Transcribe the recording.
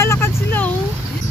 Lakad sila oh.